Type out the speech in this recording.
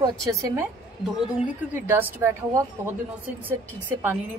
तो अच्छे से मैं धो दूंगी क्योंकि डस्ट बैठा हुआ बहुत दिनों से इनसे ठीक से पानी नहीं।